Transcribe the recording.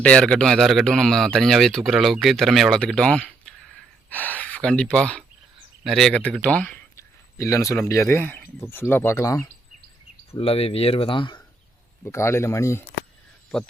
மூட்டையாக இருக்கட்டும் எதாக இருக்கட்டும் நம்ம தனியாகவே தூக்குற அளவுக்கு திறமையை வளர்த்துக்கிட்டோம். கண்டிப்பாக நிறைய கற்றுக்கிட்டோம், இல்லைன்னு சொல்ல முடியாது. இப்போ ஃபுல்லாக பார்க்கலாம், ஃபுல்லாகவே வியர்வை தான். இப்போ காலையில் மணி 10.